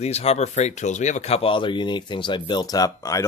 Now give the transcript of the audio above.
These Harbor Freight tools, we have a couple other unique things I built up. I